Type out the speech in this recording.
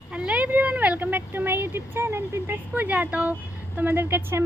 Hello everyone, welcome back to my YouTube channel Bindaas Puja. তো তোমাদের কাছে আমি